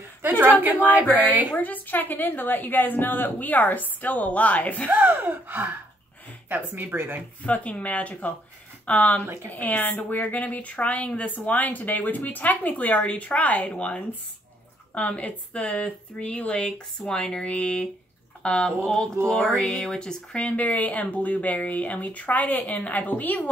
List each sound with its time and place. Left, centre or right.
0.2 s a woman's voice: right
1.6 s speech: left
4.8 s a woman's voice: right
7.4 s speech: left
19.2 s speech: centre
20.4 s speech: left